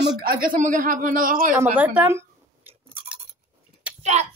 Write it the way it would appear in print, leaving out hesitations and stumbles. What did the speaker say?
I guess I'm gonna have another heart attack. I'm gonna let them.